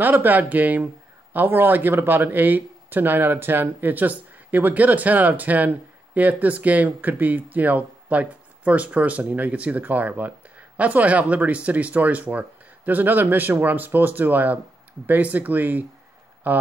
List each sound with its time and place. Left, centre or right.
0.0 s speech: right